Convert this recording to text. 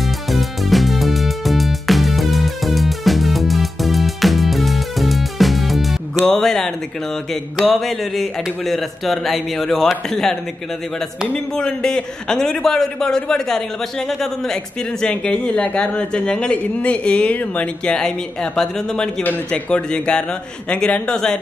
ഗോവയിലാണ് നിൽക്കുന്നത്. ഓക്കെ, ഗോവയിലൊരു അടിപൊളി restaurant, I mean ഒരു ഹോട്ടലിലാണ് നിൽക്കുന്നത്. ഇവിടെ സ്വിമ്മിംഗ് പൂൾ ഉണ്ട്, അങ്ങനെ ഒരുപാട് ഒരുപാട് ഒരുപാട് കാര്യങ്ങൾ. പക്ഷേ ഞങ്ങൾക്കതൊന്നും എക്സ്പീരിയൻസ് ചെയ്യാൻ കഴിഞ്ഞില്ല. കാരണം എന്ന് വെച്ചാൽ ഞങ്ങൾ ഇന്ന് 7 മണിക്ക്, I mean 11 മണിക്ക് ഇവിടുന്ന് ചെക്കൗട്ട് ചെയ്യും. കാരണം ഞങ്ങൾക്ക് 2 ദിവസമായിട്ട്.